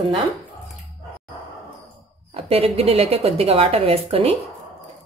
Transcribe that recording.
ఆ పెరుగు గిన్నెలోకి కొద్దిగా వాటర్ వేసుకొని.